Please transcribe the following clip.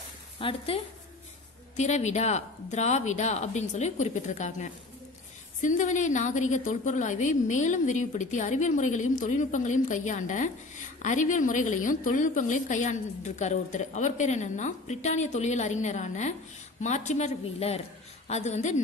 அடுத்து திரவிடா, திராவிடா அப்படின்னு சொல்லி குறிப்பிட்டிருக்காங்க. சிந்துவெளி நாகரிக தொல்பொருள் ஆய்வை மேலும் விரிவுபடுத்தி அறிவியல் முறைகளையும் தொழில்நுட்பங்களையும் கையாண்டிருக்காரு ஒருத்தர். அவர் பேர் என்னன்னா பிரிட்டானிய தொல்லியல் அறிஞரான மார்டிமர் வீலர். அது வந்து